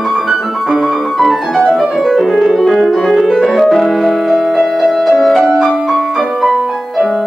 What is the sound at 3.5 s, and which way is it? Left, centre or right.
Music, centre.